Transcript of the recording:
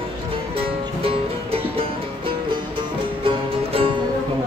(no speech)